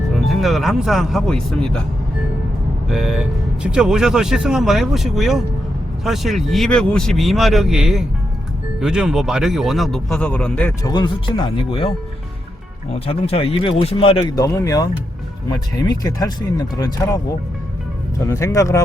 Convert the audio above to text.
그런 생각을 항상 하고 있습니다. 네, 직접 오셔서 시승 한번 해보시고요. 사실 252마력이 요즘 뭐 마력이 워낙 높아서 그런데 적은 수치는 아니고요. 자동차가 250마력이 넘으면 정말 재밌게 탈 수 있는 그런 차라고 저는 생각을 하고.